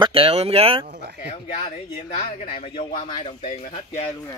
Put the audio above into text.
Bắt kẹo em ra. Bắt kẹo em ra để gì em đá cái này mà vô qua mai đồng tiền là hết ghê luôn nè.